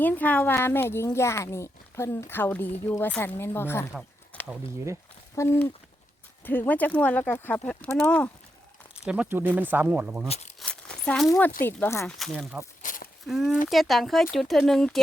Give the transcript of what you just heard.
ยินข่าวว่าแม่หญิงยานี่ เพิ่นเข้าดีอยู่ว่าสั่นแม่นบ่ค่ะ แม่นครับเขาดีอยู่เด้ เพิ่นถือมาจากงวดแล้วก็ค่ะพ่อโน แต่มาจุดนี้มันสามงวดแล้วบ่ฮะ สามงวดติดบ่ค่ะ แม่นครับ เจ๊ตังเคยจุดเธอหนึ่ง